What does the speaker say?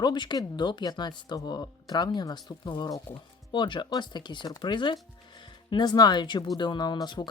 Коробочки до 15 травня наступного року. Отже, ось такі сюрпризи. Не знаю, чи буде вона у нас в